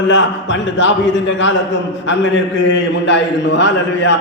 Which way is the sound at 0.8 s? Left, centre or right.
Left.